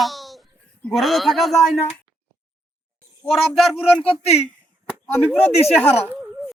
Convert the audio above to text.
ঘরে তো থাকা যায় না। ওর আবদার পূরণ করতে আমি পুরো দিশে হারা।